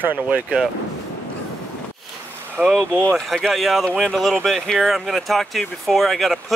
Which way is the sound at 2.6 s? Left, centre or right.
Right.